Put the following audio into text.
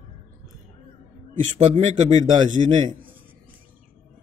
इस पद में कबीरदास जी ने।